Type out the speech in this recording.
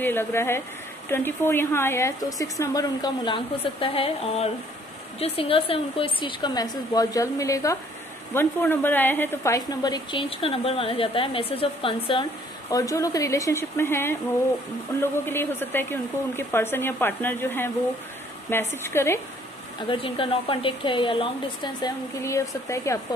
लग रहा है। 24 यहाँ आया है तो 6 नंबर उनका मूलांक हो सकता है और जो सिंगल्स हैं उनको इस चीज़ का मैसेज बहुत जल्द मिलेगा। 14 नंबर आया है तो 5 नंबर एक चेंज का नंबर माना जाता है, message of concern. और जो लोग रिलेशनशिप में हैं वो उन लोगों के लिए हो सकता है कि उनको उनके पर्सन या पार्टनर जो हैं वो मैसेज करे। अगर जिनका नो कॉन्टेक्ट है या लॉन्ग डिस्टेंस है उनके लिए हो सकता है कि आपको।